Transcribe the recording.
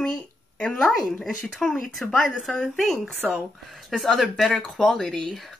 Me in line, and she told me to buy this other thing, so this other better quality.